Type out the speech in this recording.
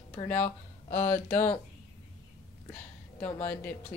Purnell. Don't mind it, please.